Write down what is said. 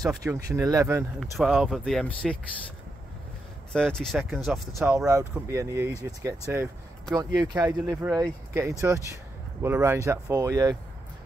Off junction 11 and 12 of the M6. 30 seconds off the toll road, couldn't be any easier to get to. If you want UK delivery, get in touch. We'll arrange that for you.